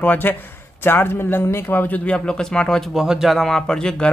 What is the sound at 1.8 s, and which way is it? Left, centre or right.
Speech, left.